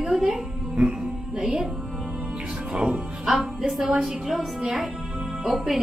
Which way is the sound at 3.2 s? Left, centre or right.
Centre.